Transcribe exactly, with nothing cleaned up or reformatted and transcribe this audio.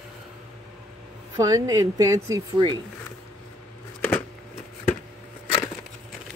Fun and fancy free.